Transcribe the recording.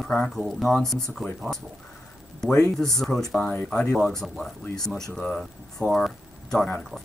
practical, nonsensical way possible. The way this is approached by ideologues on the left, at least much of the far dogmatic left,